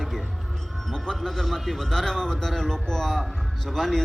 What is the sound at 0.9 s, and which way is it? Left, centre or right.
A man's voice, centre.